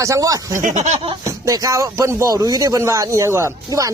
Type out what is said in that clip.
สังวร ได้ข่าวเพิ่นบอกดูอยู่ที่เพิ่นว่าอีหยังว่าอยู่บ้าน